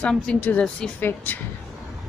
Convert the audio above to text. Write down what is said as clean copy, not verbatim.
Something to this effect.